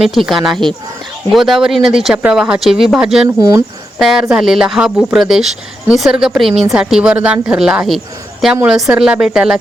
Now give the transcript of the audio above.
ठिकाण आहे. गोदावरी नदीच्या प्रवाहाचे विभाजन होऊन तयार झालेला हा भूप्रदेश निसर्गप्रेमींसाठी वरदान ठरला आहे. त्यामुळं सरला बेटाला.